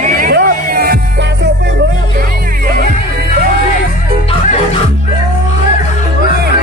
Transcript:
Pak Sopir.